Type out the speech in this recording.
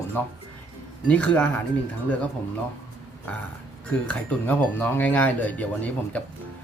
เนาะ นี่คืออาหารอีกหนึ่งทางเลือกครับผมเนาะ คือไข่ตุ๋นครับผมเนาะง่ายๆเลยเดี๋ยววันนี้ผมจะ